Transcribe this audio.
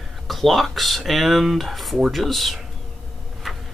Clocks and forges.